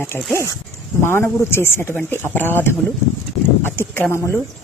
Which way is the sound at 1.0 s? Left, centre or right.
Left.